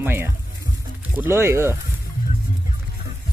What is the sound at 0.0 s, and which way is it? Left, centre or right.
Speech, centre.